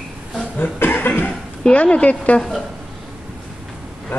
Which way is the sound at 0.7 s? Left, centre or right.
Left.